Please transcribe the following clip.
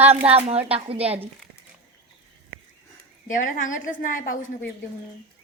थांब थांब, टाकू दे आधी. देवाला सांगितलंच नाही पाऊस नको येऊ दे म्हणून.